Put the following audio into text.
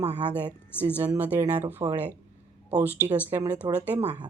महाग आहेत. सीझनमध्ये येणारं फळ आहे, पौष्टिक असल्यामुळे थोडं ते महाग.